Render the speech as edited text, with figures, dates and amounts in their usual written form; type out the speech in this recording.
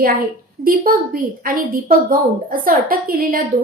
आहे. दीपक बीत आणि दीपक गौंड असं अटक केलेल्या दोन.